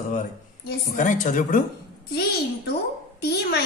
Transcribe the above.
చదవాలి. ఓకేనా? చదువు ఇప్పుడు. 3 into t.